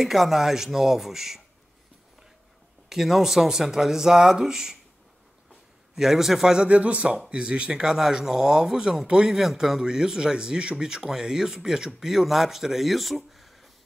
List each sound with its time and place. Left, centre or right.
0.0 s speech: centre
2.9 s speech: centre
5.9 s speech: centre
6.7 s speech: right; by 13.5 s centre